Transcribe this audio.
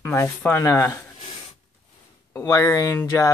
My fun wiring job.